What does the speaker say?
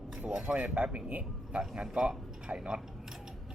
สวมเข้าไปในแป๊บอย่างนี้จากนั้นก็ไขน็อต